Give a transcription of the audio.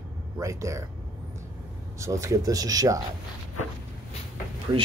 right there. So let's give this a shot. Pretty